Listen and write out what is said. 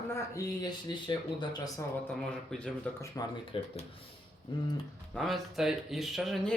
I jeśli się uda czasowo, to może pójdziemy do koszmarnej krypty. Mamy tutaj i szczerze nie